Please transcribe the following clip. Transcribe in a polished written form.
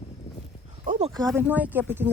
โอ้ บักเขือเป็นหน่วย เก็บไปกิน